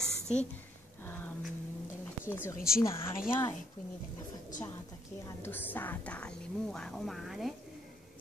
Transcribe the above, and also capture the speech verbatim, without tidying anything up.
Um, della chiesa originaria e quindi della facciata che era addossata alle mura romane.